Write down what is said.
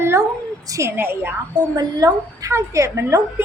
လုပ်ချင်တဲ့အရာကိုမလုပ်ထိုက်တဲ့မလုပ်။